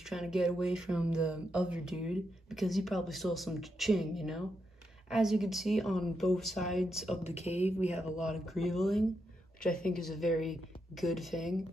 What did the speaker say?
Trying to get away from the other dude because he probably stole some ching, you know? As you can see on both sides of the cave, we have a lot of greeblining, which I think is a very good thing.